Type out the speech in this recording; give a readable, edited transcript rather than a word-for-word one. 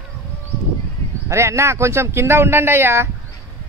అరే అన్నా కొంచెం కింద ఉండండి అయ్యా.